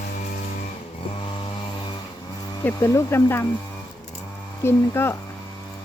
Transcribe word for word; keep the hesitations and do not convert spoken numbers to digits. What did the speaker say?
เก็บแต่ลูกดำๆ กินก็